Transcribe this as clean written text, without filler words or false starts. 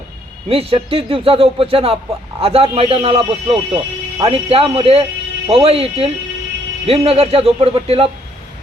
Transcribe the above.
मी 36 दिवसाचं उपोषण आझाद मैदानाला बसलो होतो आणि त्यामध्ये पवई येथील भीमनगरच्या झोपडपट्टीला.